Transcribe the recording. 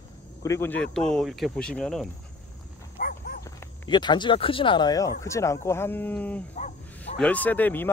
그리고 이제 또 이렇게 보시면은 이게 단지가 크진 않아요. 크진 않고 한 10세대 미만.